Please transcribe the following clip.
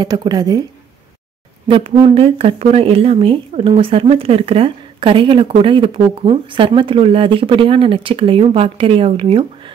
ஏற்றக்கூடாது. இந்த பூண்டு, கற்பூரம் எல்லாமே உங்கள் சருமத்தில் இருக்கிற கரைகளை கூட இது போக்கும். சருமத்தில் உள்ள அதிகப்படியான நச்சுக்களையும் பாக்டீரியாவிலையும்.